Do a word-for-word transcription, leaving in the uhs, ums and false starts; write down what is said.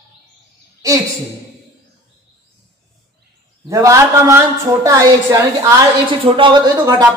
एक से। जब आर का मान छोटा है एक से, यानी कि आर एक से छोटा होगा तो ये तो घटा।